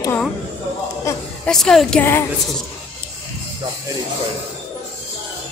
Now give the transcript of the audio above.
Let's go, guys. Let's go. Drop any train.